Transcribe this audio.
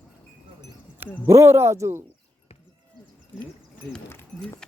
Bro Raju.